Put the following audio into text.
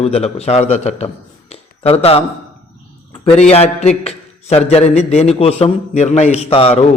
మెరుగుదలకు శారదా చట్టం. తర్వాత పెరియాట్రిక్ సర్జరీని దేనికోసం నిర్ణయిస్తారు?